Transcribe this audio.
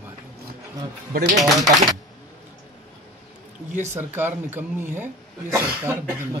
बड़े जनता। ये सरकार निकम्मी है, ये सरकार बदलनी।